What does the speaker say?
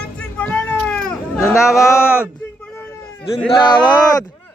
जिंदाबाद जिंदाबाद।